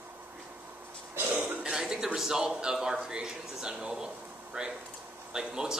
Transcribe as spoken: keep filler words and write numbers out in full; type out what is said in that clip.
And I think the result of our creations is unknowable, right? Like Mozart.